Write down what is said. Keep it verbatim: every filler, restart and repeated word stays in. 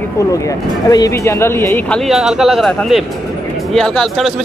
Full हो गया है। अरे ये भी जनरल ही है, ये खाली हल्का लग रहा है संदीप, ये हल्का, चलो इसमें।